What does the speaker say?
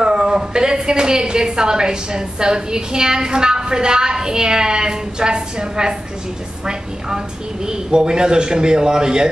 But it's going to be a good celebration. So if you can come out for that and dress to impress, because you just might be on TV. Well, we know there's going to be a lot of